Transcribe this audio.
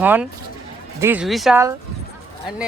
Mohan, this Vishal અને.